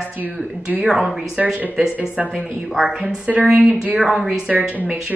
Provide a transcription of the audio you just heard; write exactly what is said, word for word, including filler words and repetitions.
You do your own research if this is something that you are considering. Do your own research and make sure